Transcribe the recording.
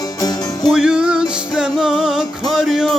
Bu yüzden akar.